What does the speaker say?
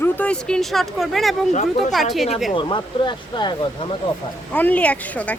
দ্রুত স্ক্রিনশট করবেন এবং দ্রুত পাঠিয়ে দিবেন। মাত্র 100 টাকা গজ, ধামাকা অফার। অনলি 100।